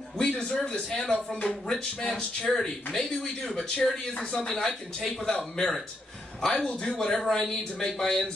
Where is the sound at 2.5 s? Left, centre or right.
Centre.